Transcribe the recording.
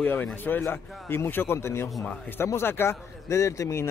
Voy a Venezuela y muchos contenidos más. Estamos acá desde el terminal.